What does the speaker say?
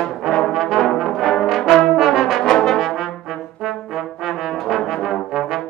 (no speech)